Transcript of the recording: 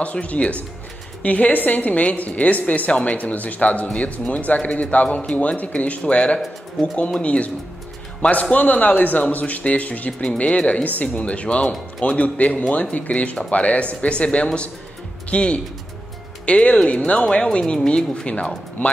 Nossos dias. E recentemente, especialmente nos Estados Unidos, muitos acreditavam que o anticristo era o comunismo. Mas quando analisamos os textos de 1 e 2 João, onde o termo anticristo aparece, percebemos que ele não é o inimigo final,